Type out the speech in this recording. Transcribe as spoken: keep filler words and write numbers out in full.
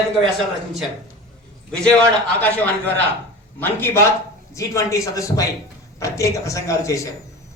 వ్యాసాలు రచించారు. విజయవాడ ఆకాశవాణి ద్వారా Mann Ki Baat, G twenty సదస్సుపై ప్రత్యేక ప్రసంగాలు చేశారు.